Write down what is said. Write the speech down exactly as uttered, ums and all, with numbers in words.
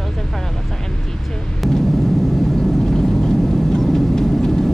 Those in front of us are empty too.